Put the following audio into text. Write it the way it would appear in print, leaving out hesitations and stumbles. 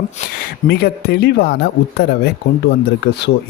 மிக தெளிவான உத்தரவை கொண்டு வந்திருக்கு. ஸோ